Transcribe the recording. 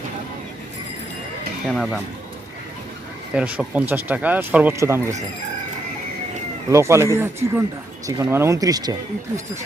কেনা দাম 1350 টাকা সর্বোচ্চ দাম গেছে। Low quality. চিকনটা। চিকন মানে 29টা। 29টা।